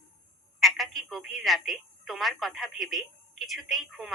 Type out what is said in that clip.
একাকী গভীর রাতে তোমার কথা ভেবে কিছুতেই ঘুম।